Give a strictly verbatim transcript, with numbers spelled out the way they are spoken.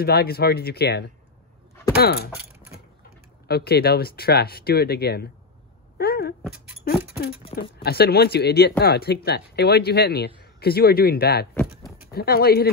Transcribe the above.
Bag as hard as you can. Uh. Okay, that was trash. Do it again. I said once, you idiot. Uh, take that. Hey, why'd you hit me? Because you are doing bad. Uh, why are you hitting